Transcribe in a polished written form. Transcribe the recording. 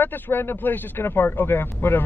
At this random place, just gonna park. Okay, whatever.